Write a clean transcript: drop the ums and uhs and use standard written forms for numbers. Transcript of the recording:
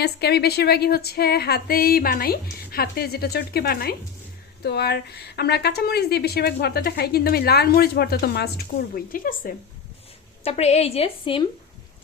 আজকে আমি বেশিরভাগই হচ্ছে হাতেই বানাই, হাতে যেটা চটকে বানাই। তো আর আমরা কাঁচামরিচ দিয়ে বেশিরভাগ ভর্তাটা খাই, কিন্তু আমি লাল মরিচ ভর্তা তো মাস্ট করবোই, ঠিক আছে। তারপরে এই যে সিম।